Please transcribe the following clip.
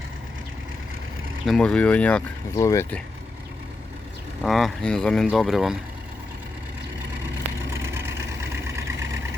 Не можу його ніяк зловити. А, він за міндобривом.